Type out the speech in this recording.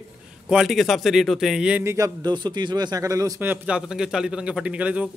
Quality के हिसाब से रेट होते हैं। ये नहीं कि आप 230 रुपये का सैकड़ा लो, उसमें 50 पतंगे 40 पतंगे फटी निकले तो।